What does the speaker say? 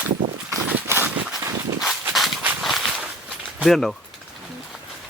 ഇത് കണ്ടോ?